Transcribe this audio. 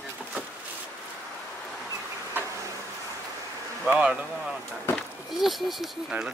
Vamos.